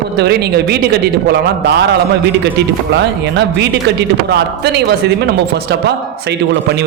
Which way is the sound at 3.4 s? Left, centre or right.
Right.